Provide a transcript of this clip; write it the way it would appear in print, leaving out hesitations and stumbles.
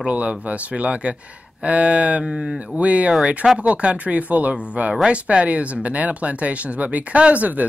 Of Sri Lanka. We are a tropical country full of rice paddies and banana plantations, but because of this